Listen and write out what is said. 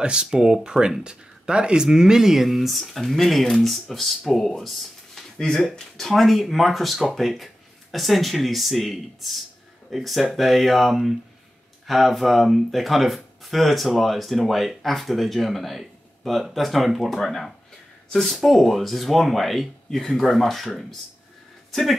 A spore print. That is millions and millions of spores. These are tiny microscopic, essentially seeds, except they're kind of fertilized in a way after they germinate, but that's not important right now. So spores is one way you can grow mushrooms. Typically,